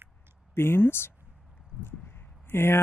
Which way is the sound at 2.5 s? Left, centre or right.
Left.